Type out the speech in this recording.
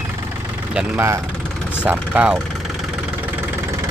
ยันมา39